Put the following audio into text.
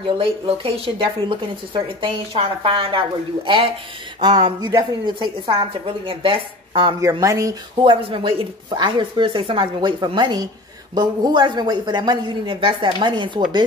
Your late location, definitely looking into certain things, trying to find out where you at. You definitely need to take the time to really invest your money. Whoever's been waiting for, I hear Spirit say somebody's been waiting for money, but whoever's been waiting for that money, you need to invest that money into a business.